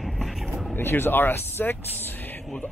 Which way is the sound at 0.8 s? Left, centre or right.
Left.